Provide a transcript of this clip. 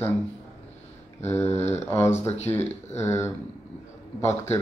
Ağızdaki bakteri.